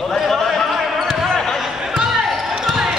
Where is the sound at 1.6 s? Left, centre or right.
Centre.